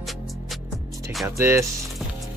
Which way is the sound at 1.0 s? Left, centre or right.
Centre.